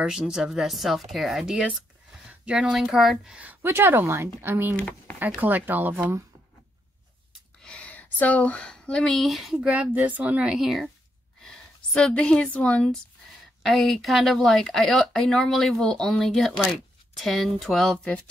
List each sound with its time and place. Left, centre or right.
0.0 s speech: centre
2.4 s speech: centre
3.6 s speech: right
4.7 s speech: centre
5.4 s speech: right
5.9 s speech: right
7.6 s speech: centre
9.7 s speech: right; by 10.9 s centre
11.4 s a sound: centre
12.2 s speech: centre
13.6 s speech: centre